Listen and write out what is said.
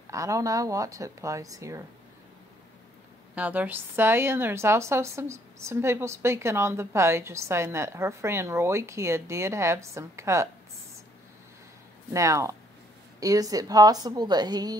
I don't know what took place here. Now they're saying, there's also some people speaking on the page saying that her friend Roy Kidd did have some cuts. Now, is it possible that he